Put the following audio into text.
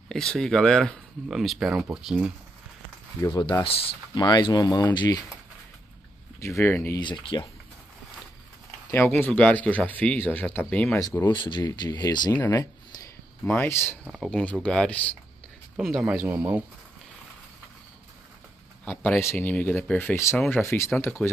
É isso aí, galera. Vamos esperar um pouquinho. E eu vou dar mais uma mão de verniz aqui, ó. Tem alguns lugares que eu já fiz, ó, já tá bem mais grosso de resina, né? Mas alguns lugares, vamos dar mais uma mão. A pressa é inimiga da perfeição. Já fiz tanta coisa.